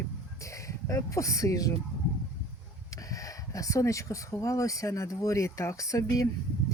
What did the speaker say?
Посижу. Сонечко сховалося на дворі так собі.